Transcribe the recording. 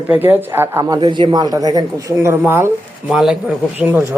Package. আর আমাদের যে মালটা দেখেন, খুব সুন্দর মাল, মাল একবারে খুব সুন্দর।